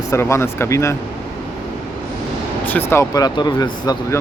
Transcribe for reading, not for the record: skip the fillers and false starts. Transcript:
Sterowane z kabiny. 300 operatorów jest zatrudnionych.